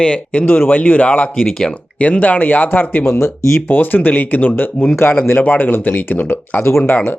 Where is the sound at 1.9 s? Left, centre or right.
Left.